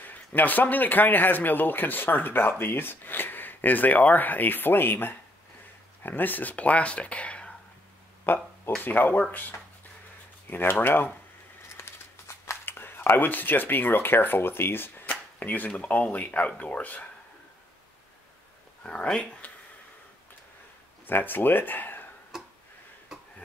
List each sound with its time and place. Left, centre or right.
0.0 s speech: left
8.3 s speech: left
11.7 s a sound: left
12.6 s speech: left
18.8 s speech: left
19.4 s a sound: left
21.1 s speech: left
22.3 s tick-tock: centre